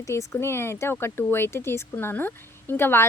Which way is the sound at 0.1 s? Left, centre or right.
Left.